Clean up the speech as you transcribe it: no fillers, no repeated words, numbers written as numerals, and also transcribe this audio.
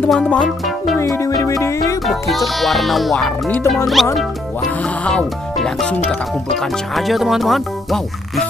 Teman-teman. Widih, widih, widih, bekicot warna-warni teman-teman. Wow, langsung kakak kumpulkan saja teman-teman. Wow, di